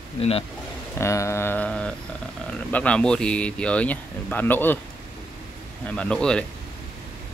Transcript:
Nên là bác nào mua thì ới nhé, bán lỗ rồi, bán lỗ rồi đấy.